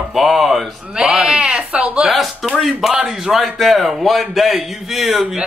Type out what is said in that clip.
Bars. Man, body. So look. That's 3 bodies right there in one day. You feel me?